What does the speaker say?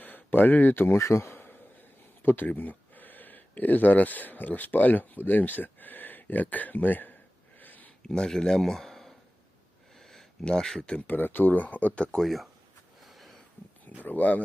Палю її, тому що потрібно. І зараз розпалю, подивимося, як ми наженемо нашу температуру отакою дровами.